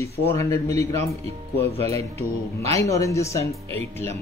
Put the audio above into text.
400 milligram equivalent to 9 oranges and 8 lemons.